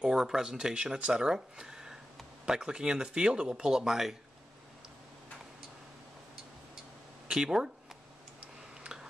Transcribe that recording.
Or a presentation, etc. By clicking in the field, it will pull up my keyboard.